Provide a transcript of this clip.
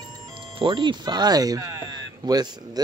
45 with